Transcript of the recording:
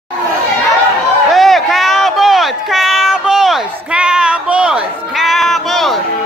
Hey, Cowboys, Cowboys, Cowboys, Cowboys.